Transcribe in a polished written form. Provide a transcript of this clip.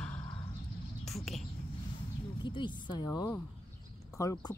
두 개. 여기도 있어요. 걸크.